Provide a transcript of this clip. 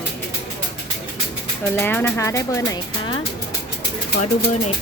หล่นแล้วนะคะ ได้เบอร์ไหนคะ ขอดูเบอร์หน่อย